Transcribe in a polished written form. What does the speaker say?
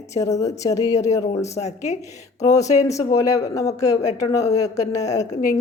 ചെറിയ ചെറിയ റോൾസാക്കി ക്രോസൈൻസ് പോലെ നമുക്ക് വെട്ടണോ പിന്നെ.